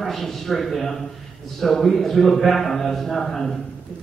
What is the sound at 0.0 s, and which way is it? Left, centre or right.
A man's voice, centre.